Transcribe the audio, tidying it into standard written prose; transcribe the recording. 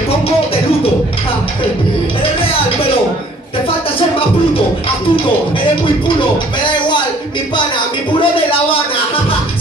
Pongo de luto. Eres real, pero te falta ser más bruto, astuto, eres muy puro, me da igual, mi pana, mi puro de La Habana.